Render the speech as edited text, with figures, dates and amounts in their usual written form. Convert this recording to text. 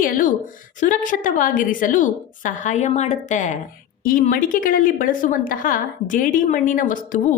ಸುರಕ್ಷಿತವಾಗಿರಿಸಲು ಸಹಾಯ ಮಾಡುತ್ತೆ. ಈ ಮಡಿಕೆಗಳಲ್ಲಿ ಬಳಸುವಂತಹ ಜೇಡಿ ಮಣ್ಣಿನ ವಸ್ತುವು.